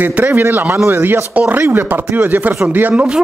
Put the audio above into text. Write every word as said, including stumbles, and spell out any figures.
Tres viene la mano de Díaz, horrible partido de Jefferson Díaz, no.